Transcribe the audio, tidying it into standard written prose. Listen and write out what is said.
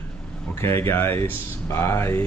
Ok guys, bye.